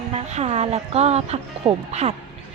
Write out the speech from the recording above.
นะคะ แล้วก็ผักโขมผัด